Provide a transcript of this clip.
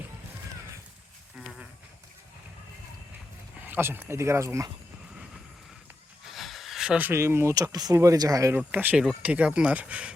আসেন, এদিকে আর আসবো না। সরাসরি মৌচাক টু ফুলবাড়ি যে হাই রোডটা, সেই রোড থেকে আপনার